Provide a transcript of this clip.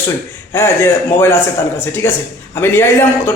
হ্যাঁ, যে মোবাইল আছে তার কাছে, ঠিক আছে। আমি নিয়ে আইলাম। অত।